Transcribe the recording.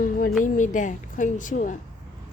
วันนี้มีแดดค่อยชั่ว